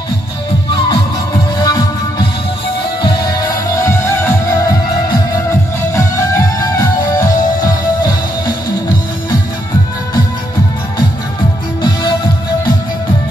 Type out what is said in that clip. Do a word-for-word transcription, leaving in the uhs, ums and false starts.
(no speech)